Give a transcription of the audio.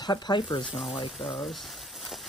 Piper's gonna like those.